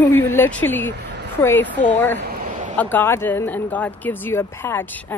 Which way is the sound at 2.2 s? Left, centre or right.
Right.